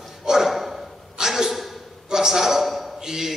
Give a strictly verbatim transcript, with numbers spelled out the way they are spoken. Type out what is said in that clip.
Ahora, años pasaron y